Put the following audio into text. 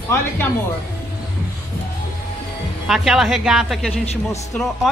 Olha que amor. Aquela regata que a gente mostrou.